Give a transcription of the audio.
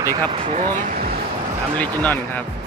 สดีครับผม ตามรีจินอนครับ